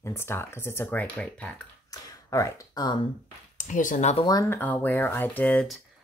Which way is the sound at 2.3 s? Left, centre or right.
Left.